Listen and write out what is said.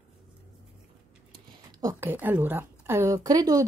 Ok, allora, credo.